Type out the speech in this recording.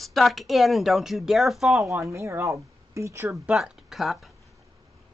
Stuck in. Don't you dare fall on me or I'll beat your butt, cup.